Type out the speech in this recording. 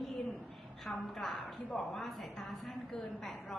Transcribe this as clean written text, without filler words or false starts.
ยินคำกล่าวที่บอกว่าสายตาสั้นเกิน